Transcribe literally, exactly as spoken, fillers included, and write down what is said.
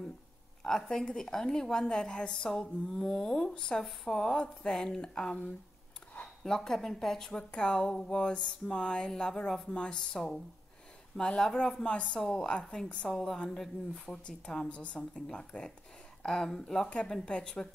I think the only one that has sold more so far than um, Log Cabin Patchwork Cowl was my Lover of My Soul. My Lover of My Soul, I think, sold a hundred and forty times or something like that. Um, Log Cabin Patchwork.